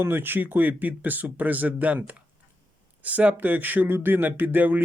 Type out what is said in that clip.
Очікує підпису президента. Себто, якщо людина піде в